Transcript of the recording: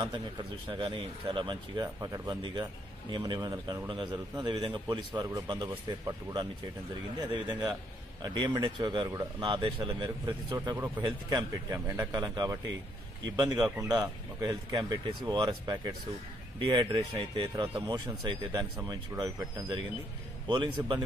ప్రశాంతంగా ఎక్కడ చూసినా కానీ చాలా మంచిగా పకడ్బందీగా నియమ నిబంధనలకు అనుగుణంగా జరుగుతుంది. అదేవిధంగా పోలీసు వారు కూడా బందోబస్తు ఏర్పాట్లు కూడా అన్ని చేయడం జరిగింది. అదేవిధంగా డిఎంఎన్హెచ్ఓ గారు కూడా నా ఆదేశాల మేరకు ప్రతి చోట కూడా ఒక హెల్త్ క్యాంప్ పెట్టాం. ఎండాకాలం కాబట్టి ఇబ్బంది కాకుండా ఒక హెల్త్ క్యాంప్ పెట్టేసి ORS packets, dehydration అయితే తర్వాత మోషన్స్ అయితే దానికి సంబంధించి కూడా అవి పెట్టడం జరిగింది. పోలింగ్ సిబ్బంది.